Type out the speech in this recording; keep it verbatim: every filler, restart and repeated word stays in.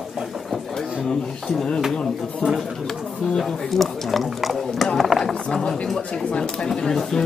And you see that early on, the third, the third or fourth game. No, I, I was, I've been watching because I'm In the third.